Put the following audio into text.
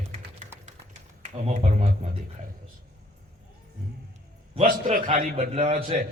આમાં પરમાત્મા દેખાય છે. વસ્ત્ર ખાલી બદલાવે છે.